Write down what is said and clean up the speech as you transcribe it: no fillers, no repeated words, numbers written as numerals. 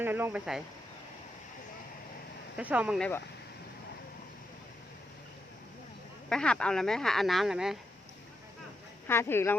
ลงไปใส่ ไปซ่องมึงได้บ่ ไปหับเอาละแม่หาอาน้ำละแม่ หาถือราง